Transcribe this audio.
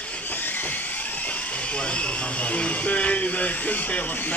对对，更可以。